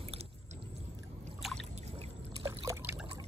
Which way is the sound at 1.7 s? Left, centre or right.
Centre.